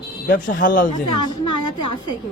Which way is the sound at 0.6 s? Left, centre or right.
Left.